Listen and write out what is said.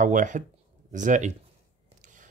واحد زائد.